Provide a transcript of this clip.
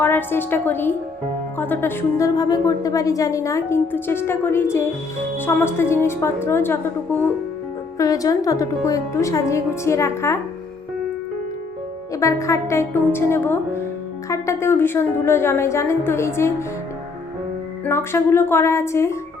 করার চেষ্টা করি। কতটা সুন্দরভাবে করতে পারি জানি না, কিন্তু চেষ্টা করি যে সমস্ত জিনিসপত্র যতটুকু প্রয়োজন ততটুকু একটু সাজিয়ে গুছিয়ে রাখা। এবার খাটটা একটু মুছে নেব। খাটটাতেও ভীষণ ধুলো জমে জানেন তো, এই যে নকশাগুলো করা আছে।